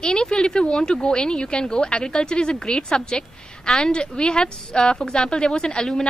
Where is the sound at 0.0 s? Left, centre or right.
Left.